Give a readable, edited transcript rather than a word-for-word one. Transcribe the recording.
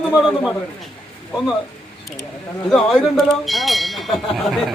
വേണ്ട, ഒന്നും വേണ്ട. ഒന്ന് ഇത് 1000 ഉണ്ടല്ലോ.